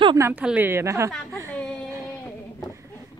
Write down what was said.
ชอบน้ำทะเลนะคะ น้ำทะเล